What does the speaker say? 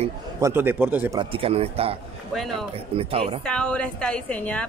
¿Cuántos deportes se practican en esta obra? Esta obra está diseñada